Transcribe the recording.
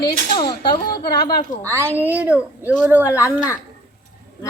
నీ ఇష్టం, తగువకు రాబాకు. ఆయన ఈడు ఎవరు వాళ్ళ అన్న.